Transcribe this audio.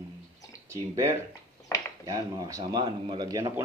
chamber. Yan mga kasama, nung malagyan na po.